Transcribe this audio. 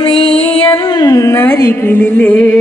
നീ എന്നരികിലില്ലേ.